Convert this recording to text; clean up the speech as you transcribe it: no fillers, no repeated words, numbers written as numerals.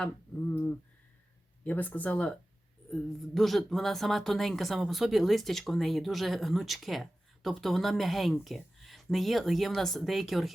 Я би сказала, дуже, вона сама тоненька сама по собі, листячко в неї дуже гнучке, тобто вона м'ягеньке. Не є в нас деякі орхідеї.